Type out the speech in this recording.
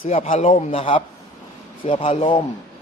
เสื้อผ้าล่มนะครับ เสื้อผ้าล่ม